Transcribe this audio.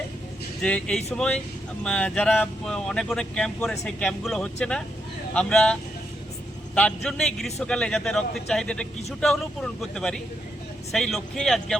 যে এই সময় যারা অনেক অনেক ক্যাম্প করে সেই ক্যাম্পগুলো হচ্ছে না, আমরা তার জন্যই গ্রীষ্মকালে যাতে রক্তের চাহিদাটা কিছুটা হলেও পূরণ করতে পারি সেই লক্ষ্যেই আজকে।